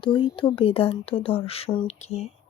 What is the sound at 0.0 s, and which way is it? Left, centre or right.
Speech, left.